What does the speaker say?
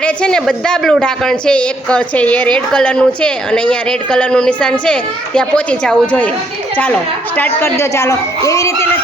છે ને બધા બ્લુ ઢાંકણ છે, એક છે એ રેડ કલરનું છે અને અહીંયા રેડ કલરનું નિશાન છે, ત્યાં પહોંચી જવું જોઈએ. ચાલો, સ્ટાર્ટ કરી દો. ચાલો, એવી રીતે.